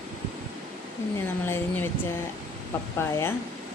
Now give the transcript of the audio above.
പിന്നെ നമ്മൾ അരിഞ്ഞു വെച്ച പപ്പായ.